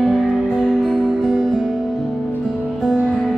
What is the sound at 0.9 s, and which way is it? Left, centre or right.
Music, right.